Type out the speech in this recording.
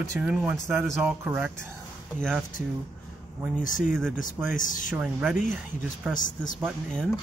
Tune, once that is all correct, you have to, when you see the display showing ready, you just press this button in.